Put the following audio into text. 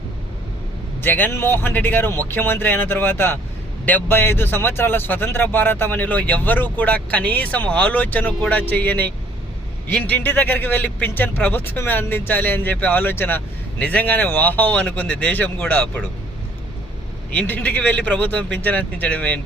జగన్మోహన్ రెడ్డి గారు ముఖ్యమంత్రి అయిన తర్వాత 75 సంవత్సరాల స్వతంత్ర భారతవనిలో ఎవ్వరూ కూడా కనీసం ఆలోచన కూడా చెయ్యని ఇంటింటి దగ్గరికి వెళ్ళి పింఛన్ ప్రభుత్వమే అందించాలి అని చెప్పి ఆలోచన నిజంగానే వాహం అనుకుంది దేశం కూడా. అప్పుడు ఇంటింటికి వెళ్ళి ప్రభుత్వం పింఛన్ అందించడం ఏంటి?